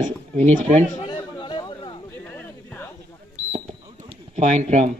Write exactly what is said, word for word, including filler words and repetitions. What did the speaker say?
Vineesh friends. Point from.